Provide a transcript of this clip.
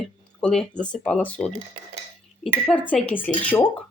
коли засипала соду. І тепер цей кислячок.